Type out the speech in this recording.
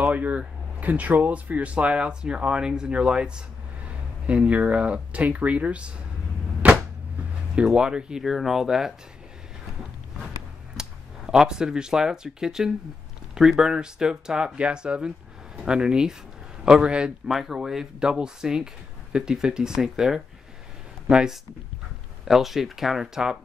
All your controls for your slide outs and your awnings and your lights and your tank readers, your water heater and all that. Opposite of your slide outs, your kitchen, 3 burners, stove top, gas oven underneath, overhead microwave, double sink, 50-50 sink there. Nice L-shaped countertop.